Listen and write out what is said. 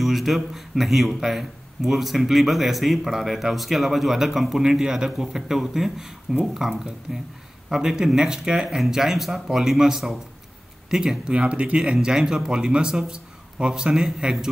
Used up नहीं होता है, वो सिंपली बस ऐसे ही पड़ा रहता है। उसके अलावा जो अदर कंपोनेंट या अदर कोफैक्टर होते हैं वो काम करते हैं। अब देखते हैं नेक्स्ट क्या है, enzymes are polymers of. ठीक है, तो यहाँ पे देखिए enzymes are polymers of, option A.